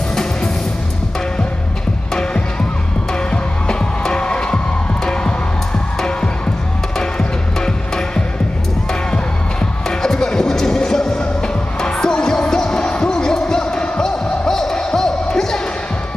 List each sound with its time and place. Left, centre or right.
0.1 s music: centre
3.1 s music: centre
9.8 s music: centre